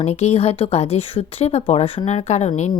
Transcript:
অনেকেই হয়তো কাজের সূত্রে বা পড়াশোনার কারণে।